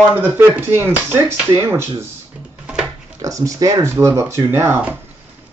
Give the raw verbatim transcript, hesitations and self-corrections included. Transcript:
On to the fifteen sixteen, which is got some standards to live up to now.